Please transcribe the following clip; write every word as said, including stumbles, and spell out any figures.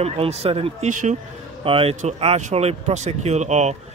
On certain issue uh, to actually prosecute or.